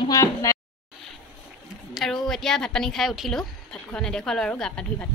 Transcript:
আৰু এতিয়া ভাত পানী খাই উঠিলোঁ, ভাত খোৱা নেদেখুৱালোঁ আৰু গা পা ধুই ভাত।